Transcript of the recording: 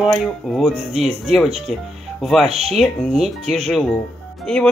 Вот здесь, девочки, вообще не тяжело. И вот.